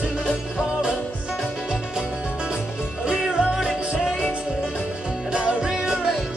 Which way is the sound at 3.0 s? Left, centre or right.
Centre.